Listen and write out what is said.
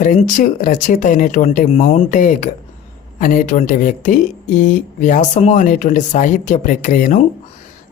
French రచయిత అయినటువంటి మౌంటేగ్ అనేటువంటి వ్యక్తి ఈ వ్యాసము అనేటువంటి సాహిత్య ప్రక్రియను